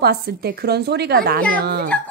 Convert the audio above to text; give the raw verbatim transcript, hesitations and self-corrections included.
봤을 때 그런 소리가 나면.